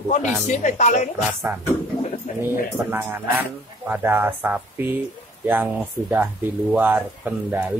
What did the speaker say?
Bukan kekerasan. Ini penanganan pada sapi yang sudah di luar kendali.